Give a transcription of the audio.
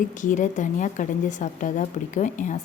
கீரை தனியாக கடைஞ்சி சாப்பிட்டா தான் பிடிக்கும். என்.